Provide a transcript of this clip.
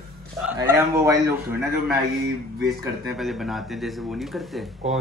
अरे हम वो वाले लोग थोड़ी ना जो मैगी वेस्ट करते हैं, पहले बनाते हैं, जैसे वो नहीं करते।